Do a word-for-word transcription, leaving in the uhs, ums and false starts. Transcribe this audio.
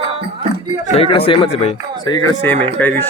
सगळीकडे सेमच आहे भाई, सगळीकडे सेम आहे, काही विषय.